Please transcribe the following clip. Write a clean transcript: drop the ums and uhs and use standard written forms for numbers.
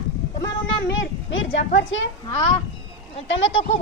તમારું નામ મીર જાફર છે? હા. અને તમે તો ખૂબ.